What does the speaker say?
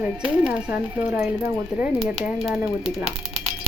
வச்சு நான் sunflower oil தான் ஊற்றுறேன். நீங்கள் தேங்காய் எண்ணெய் ஊற்றிக்கலாம்.